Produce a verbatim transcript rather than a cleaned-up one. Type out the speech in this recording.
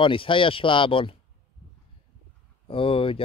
Anis helyes lábon. Úgy.